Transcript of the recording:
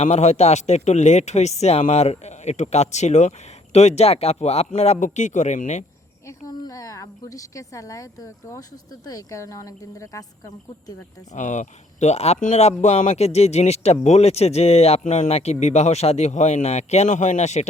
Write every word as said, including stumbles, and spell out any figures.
আমার হয়তো আসতে একটু লেট হয়েছে, আমার একটু কাজ ছিল। তো যাক আপু, আপনার আব্বু কি করে এমনি? এখন আহ, আব্বু রিক্সা চালায়, তো একটু অসুস্থ, তো এই কারণে অনেকদিন ধরে কাজ কাম করতে পারতেছে না। ও, তো আপনার আব্বু আমাকে যে জিনিসটা বলেছে যে আপনার নাকি বিবাহ শাদী হয় না, কেন হয় না সেটা।